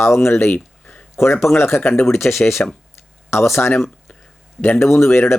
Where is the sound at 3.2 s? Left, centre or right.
Left.